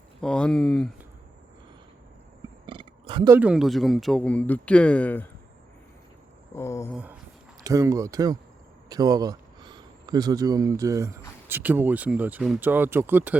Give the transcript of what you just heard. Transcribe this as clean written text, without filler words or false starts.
한 달 정도 지금 조금 늦게 되는 것 같아요, 개화가. 그래서 지금 이제 지켜보고 있습니다. 지금 저쪽 끝에.